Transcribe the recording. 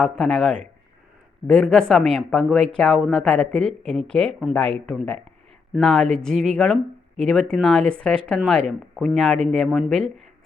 പ്രാർത്ഥനകൾ ദീർഘസമയം പങ്കുവയ്ക്കാവുന്ന തരത്തിൽ എനിക്ക് ഉണ്ടായിട്ടുണ്ട്. 4 ജീവികളും 24 ശ്രേഷ്ഠന്മാരും കുഞ്ഞാടിന്റെ മുൻപിൽ.